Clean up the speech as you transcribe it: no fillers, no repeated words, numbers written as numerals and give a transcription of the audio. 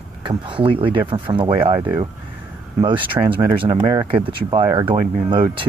Completely different from the way I do. Most transmitters in America that you buy are going to be mode 2.